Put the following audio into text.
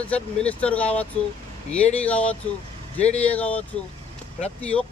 Minister కావచ్చు, ఏడీ కావచ్చు, JDA కావచ్చు, ప్రతి ఒక్క.